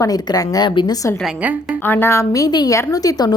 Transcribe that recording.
பண்ணிருக்கிறாங்க அப்படின்னு சொல்றாங்க. ஆனா மீதி 290